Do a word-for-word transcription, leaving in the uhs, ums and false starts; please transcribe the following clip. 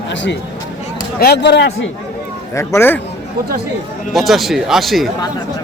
আশি, একবারে আশি। একবারে? পঁচাশি। পঁচাশি, আশি।